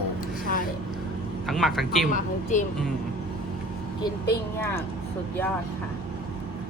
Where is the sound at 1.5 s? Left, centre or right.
Centre.